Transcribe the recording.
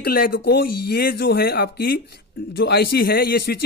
Leg को ये जो है आपकी जो आईसी है ये स्विचिंग।